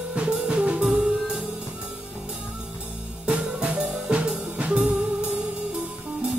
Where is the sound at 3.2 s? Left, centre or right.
Right.